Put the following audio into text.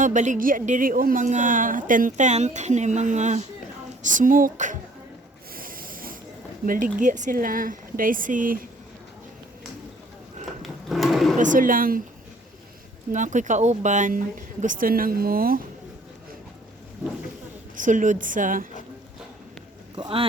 Baligya diri o mga tent-tent na mga smoke. Baligya sila. Daisy. Kaso lang na ako'y kauban, gusto nang mo sulod sa kuan.